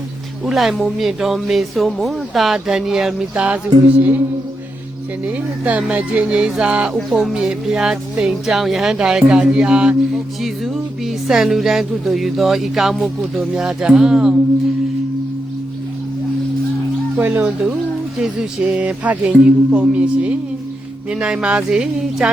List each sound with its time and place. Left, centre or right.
0.4 s speech: centre
3.3 s speech: centre
5.2 s speech: centre
6.9 s speech: centre
17.2 s speech: right